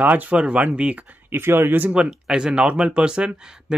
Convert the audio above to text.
Charge for 1 week. If you are using one as a normal person, then